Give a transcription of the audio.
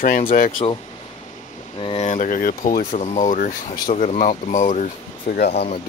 Transaxle, and I gotta get a pulley for the motor. I still gotta mount the motor, figure out how I'm gonna